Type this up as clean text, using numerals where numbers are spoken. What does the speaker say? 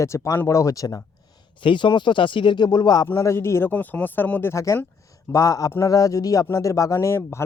যাচ্ছে, পান বড় হচ্ছে না। সেই সমস্ত চাষিদেরকে বলবো, আপনারা যদি এরকম সমস্যার মধ্যে থাকেন বা আপনারা যদি আপনাদের বাগানে ভালো।